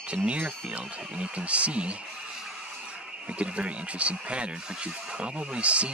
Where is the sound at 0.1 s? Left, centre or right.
Right.